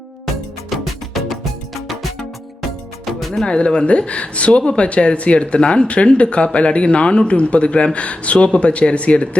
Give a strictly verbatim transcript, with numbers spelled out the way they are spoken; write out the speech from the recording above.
வந்து நான் இதில் வந்து சோப்பு பச்சை அரிசி எடுத்து நான் ரெண்டு கப் இல்லாட்டி நானூற்றி முப்பது கிராம் சோப்பு பச்சை அரிசி எடுத்து.